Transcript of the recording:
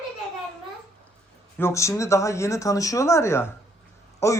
Yok, şimdi daha yeni tanışıyorlar ya. O.